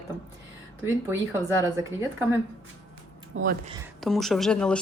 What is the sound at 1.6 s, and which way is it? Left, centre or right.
Speech, centre.